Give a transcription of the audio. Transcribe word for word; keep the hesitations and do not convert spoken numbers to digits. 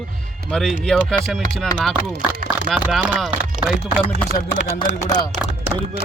మరి ఈ అవకాశం ఇచ్చిన నాకు, నా గ్రామ రైతు కమిటీ సభ్యులకు అందరికీ కూడా పేరు పేరు.